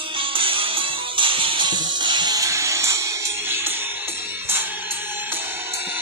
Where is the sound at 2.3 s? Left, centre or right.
Right.